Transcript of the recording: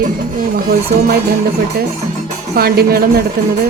മഹോത്സവവുമായി ബന്ധപ്പെട്ട് പാണ്ടിമേളം നടത്തുന്നത്.